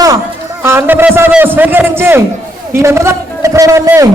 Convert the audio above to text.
ఆ అన్నప్రసాదం స్వీకరించి ఈ అన్నదాన కార్యక్రమాన్ని.